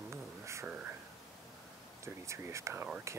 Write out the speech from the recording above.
Moon for 33-ish power.